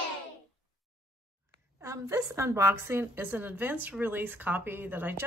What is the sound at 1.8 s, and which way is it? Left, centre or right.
Speech, centre.